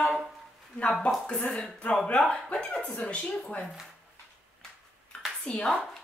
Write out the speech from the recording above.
Una box proprio. Quanti pezzi sono? 5? Sì, oh?